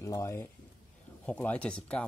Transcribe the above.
679